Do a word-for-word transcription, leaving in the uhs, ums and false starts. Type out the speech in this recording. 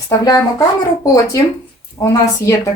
Вставляємо камеру, потім у нас є.